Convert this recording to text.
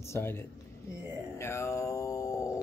Inside it. Yeah. No.